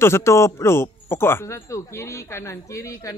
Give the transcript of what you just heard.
Satu tu pokok ah. Satu, kiri kanan, kiri kanan.